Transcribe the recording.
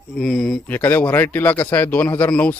एखाद्या व्हरायटीला कसं आहे, 2009.